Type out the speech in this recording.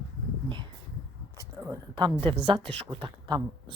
Ні. Там, де в затишку, так там.